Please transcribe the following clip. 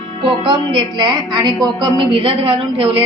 कोकम घेतलाय आणि कोकम मी भिजत घालून ठेवले.